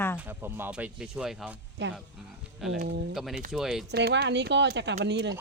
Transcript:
ครับผมเหมาไปช่วยเขา จ้ะ ครับนั่นแหละ โอ้ ก็ไม่ได้ช่วย แสดงว่าอันนี้ก็จะกลับวันนี้เลย